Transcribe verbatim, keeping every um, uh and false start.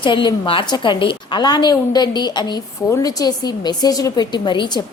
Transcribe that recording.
స్టైల్ని మార్చకండి, అలానే ఉండండి అని ఫోన్లు చేసి మెసేజ్లు పెట్టి మరీ చెప్పారు.